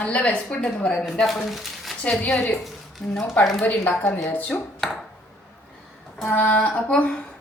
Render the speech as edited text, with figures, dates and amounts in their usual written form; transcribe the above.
നല്ല വിശപ്പുണ്ടെന്ന് പറയുന്നുണ്ട്. അപ്പം ചെറിയൊരു പഴംപൊരി ഉണ്ടാക്കാമെന്ന് വിചാരിച്ചു. അപ്പോൾ.